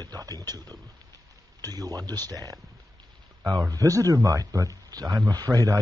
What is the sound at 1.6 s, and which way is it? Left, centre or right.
Speech, right.